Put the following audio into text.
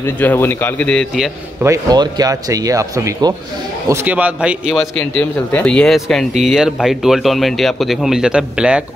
जो है वो निकाल के दे देती है। तो भाई और क्या चाहिए आप सभी को। उसके बाद भाई ये बार इसके इंटीरियर में चलते हैं। तो ये है इसका इंटीरियर भाई, डुअल टोन में इंटीरियर आपको देखने को मिल जाता है, ब्लैक।